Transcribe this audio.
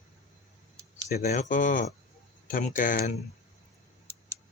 เสร็จแล้วก็ ทำการ